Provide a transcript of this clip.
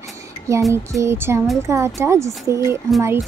यानी कि चावल का आटा, जिससे हमारी।